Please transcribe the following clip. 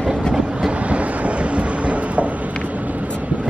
(no speech)